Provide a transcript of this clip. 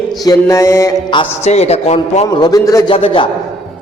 চেন্নাইয়ে আসছে, এটা কনফার্ম। রবীন্দ্র জাদেজা।